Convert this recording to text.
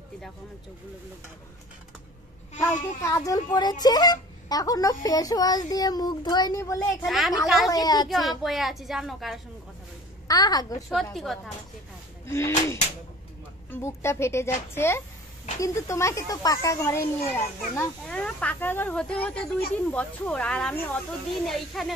দেখো আমার চোখগুলো গুলো বড়। কালকে কাজল পড়েছে, এখনো ফেস ওয়াশ দিয়ে মুখ ধোয়নি বলে এখানে কালো আমি কালকে থেকে হয়ে আছে। অফ হয়ে আছি জানো, কারোর সঙ্গে কথা বলি। আহা গো, সত্যি কথা, আমার সে খারাপ লাগে। বুকটা ফেটে যাচ্ছে। কিন্তু তোমাকে তো পাকা ঘরে নিয়ে রাখবো না। হ্যাঁ, পাকা ঘর হতে হতে 2-3 বছর, আর আমি অতদিন এইখানে।